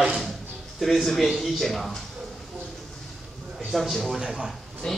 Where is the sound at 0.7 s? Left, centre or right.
Centre.